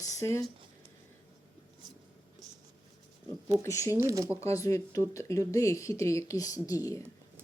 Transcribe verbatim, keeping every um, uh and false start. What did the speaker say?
Все. Поки що ні, бо показують тут людей хитрі якісь дії.